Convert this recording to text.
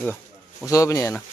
ఇగో శోభిని అన్న.